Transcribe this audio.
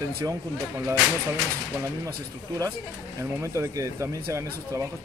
Atención junto con no sabemos, con las mismas estructuras, en el momento de que también se hagan esos trabajos.